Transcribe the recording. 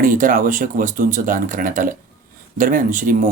आणि इतर आवश्यक वस्तूंचं दान करण्यात आलं. दरम्यान श्री.